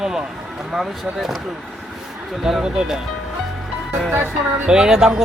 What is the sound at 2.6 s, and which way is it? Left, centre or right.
Speech, centre.